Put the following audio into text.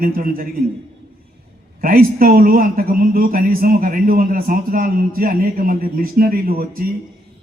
జరిగింది. క్రైస్తవులు అంతకుముందు కనీసం ఒక 200 సంవత్సరాల నుంచి అనేక మంది మిషనరీలు వచ్చి